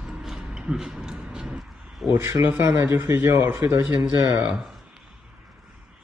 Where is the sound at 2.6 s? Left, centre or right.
Right.